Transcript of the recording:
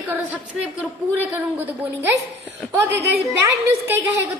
करो, सब्सक्राइब करो, पूरे करूंगा तो बोलेंगे guys. Okay guys, bad news कई कहेगा।